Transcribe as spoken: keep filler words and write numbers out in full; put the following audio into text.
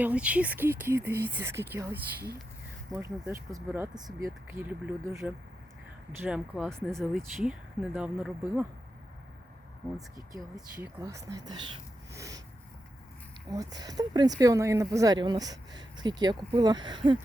Аличі скільки, дивіться, скільки аличі. Можна теж позбирати собі. Я такий люблю дуже джем класний з аличі. Недавно робила. Вон скільки аличі класної теж. От. Та, в принципі, вона і на базарі у нас, скільки я купила.